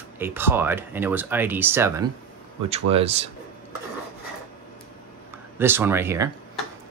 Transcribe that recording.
A pod, and it was ID7, which was this one right here.